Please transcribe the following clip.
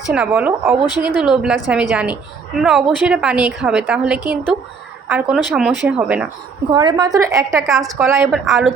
না বলো? অবশ্যই কিন্তু লোভ লাগছে, আমি জানি। তোমরা অবশ্যই এটা বানিয়ে খাবে, তাহলে কিন্তু আর কোনো সমস্যা হবে না। ঘরে মাত্র একটা কাঁচকলা এবং আলু।